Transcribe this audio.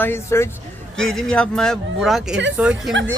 Search girdim yapmaya, Burak Efsoy kimdi?